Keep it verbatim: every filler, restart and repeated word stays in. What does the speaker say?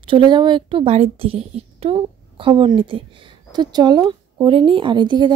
চলে যাবো একটু বাড়ির দিকে, একটু খবর নিতে। তো চলো করে নিই। আর এদিকে।